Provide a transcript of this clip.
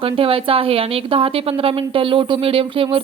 ठेवायचं आहे आणि एक 10 ते 15 मिनिटं low to medium फ्लेमवर.